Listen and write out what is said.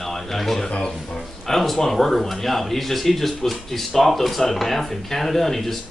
About $1,000. I almost want to order one, yeah, but he stopped outside of Banff in Canada, and he just